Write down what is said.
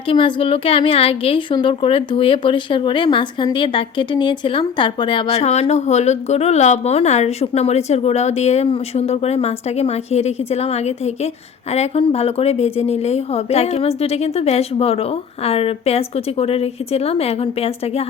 টাকি মাছগুলোকে আমি আগেই সুন্দর করে ধুয়ে পরিষ্কার করে মাঝখান দিয়ে দাগ কেটে নিয়েছিলাম। তারপরে আবার সামান্য হলুদ গুঁড়ো, লবণ আর শুকনো মরিচের গুঁড়াও দিয়ে সুন্দর করে মাছটাকে মাখিয়ে রেখেছিলাম আগে থেকে। আর এখন ভালো করে ভেজে নিলেই হবে। টাকি মাছ দুটো কিন্তু বেশ বড়। আর পেঁয়াজ কুচি করে রেখেছিলাম, এখন পেঁয়াজটাকে